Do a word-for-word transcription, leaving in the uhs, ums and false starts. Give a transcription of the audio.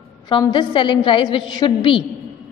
From this selling price, which should be.